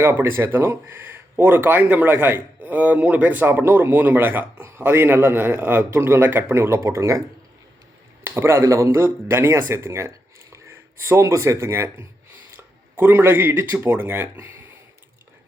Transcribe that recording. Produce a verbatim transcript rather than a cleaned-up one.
பொடி சேர்த்தணும். ஒரு காய்ந்த மிளகாய், மூணு பேர் சாப்பிடணும், ஒரு மூணு மிளகாய், அதையும் நல்லா துண்டு நல்லா கட் பண்ணி உள்ளே போட்டுருங்க. அப்புறம் அதில் வந்து தனியா சேர்த்துங்க, சோம்பு சேர்த்துங்க, குருமிளகு இடித்து போடுங்க.